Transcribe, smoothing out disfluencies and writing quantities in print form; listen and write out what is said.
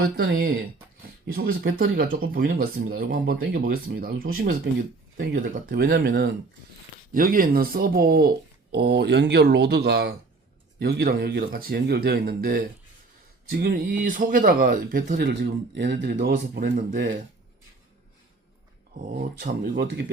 했더니 이 속에서 배터리가 조금 보이는 것 같습니다. 이거 한번 당겨 보겠습니다. 조심해서 당겨야 될 것 같아요. 왜냐면은 여기에 있는 서보 연결 로드가 여기랑 여기랑 같이 연결되어 있는데 지금 이 속에다가 배터리를 지금 얘네들이 넣어서 보냈는데 참 이거 어떻게.